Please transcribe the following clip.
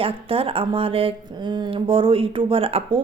আক্তার, আমার এক বড় ইউটিউবার আপু।